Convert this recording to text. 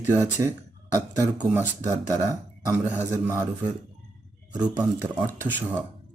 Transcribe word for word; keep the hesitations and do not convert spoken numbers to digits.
দ্বিতীয় আছে আত্মারকু মাসদার দ্বারা আমরে হাজার মারুফের রূপান্তর অর্থসহ।